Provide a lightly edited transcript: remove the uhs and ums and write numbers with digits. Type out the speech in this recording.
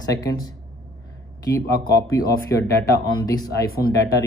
Seconds. Keep a copy of your data on this iPhone. Data.